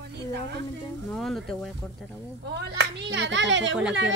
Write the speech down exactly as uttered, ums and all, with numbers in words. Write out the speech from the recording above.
Cuidado con mi dedo. No, no te voy a cortar a vos. Hola, amiga, dale de una vez.